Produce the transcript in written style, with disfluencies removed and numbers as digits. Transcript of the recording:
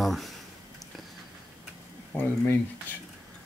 One of the main